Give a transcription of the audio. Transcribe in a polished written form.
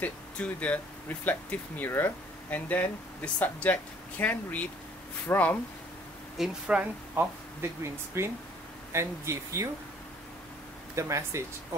To the reflective mirror, and then the subject can read from in front of the green screen and give you the message.